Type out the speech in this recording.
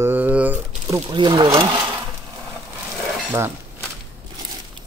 រូបរាងវាវិញបាទ។